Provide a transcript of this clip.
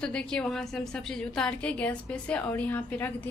तो देखिए वहाँ से हम सब चीज़ उतार के गैस पे से और यहाँ पे रख दिए।